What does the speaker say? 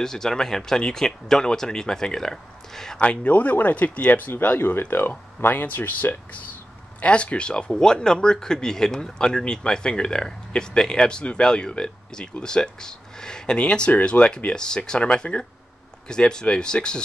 It's under my hand. Pretend you don't know what's underneath my finger there. I know that when I take the absolute value of it, though, my answer is 6. Ask yourself, what number could be hidden underneath my finger there if the absolute value of it is equal to 6? And the answer is, well, that could be a 6 under my finger, because the absolute value of 6 is